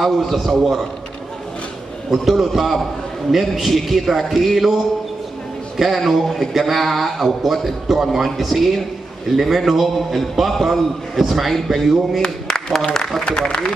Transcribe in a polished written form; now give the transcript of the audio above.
عاوز اصورك. قلت له طب نمشي كده كيلو. كانوا الجماعة أو قوات بتوع المهندسين اللي منهم البطل إسماعيل بيومي قائد خط برلين.